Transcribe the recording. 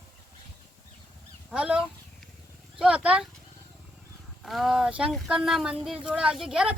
Hello, શું હતા? શંકરના મંદિર જોડે આવજો ઘેર.